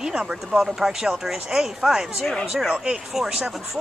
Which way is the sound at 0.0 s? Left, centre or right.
Centre.